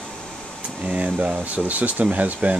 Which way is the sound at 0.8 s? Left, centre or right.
Right.